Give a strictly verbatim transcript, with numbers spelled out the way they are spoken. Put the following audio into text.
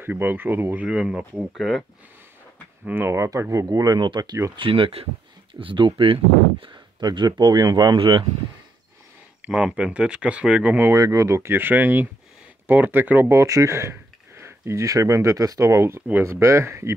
Chyba już odłożyłem na półkę. No a tak w ogóle, no taki odcinek z dupy. Także powiem wam, że mam pęteczka swojego małego do kieszeni, portek roboczych i dzisiaj będę testował U S B i